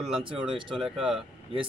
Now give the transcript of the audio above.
లంచం ఇవ్వడం ఇష్టం లేక.